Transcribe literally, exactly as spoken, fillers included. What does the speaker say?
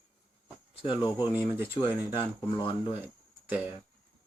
เสื้อโลพวกนี้มันจะช่วยในด้านความร้อนด้วย แต่